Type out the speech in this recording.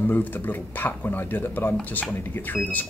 Moved the little puck when I did it, but I'm just wanting to get through this.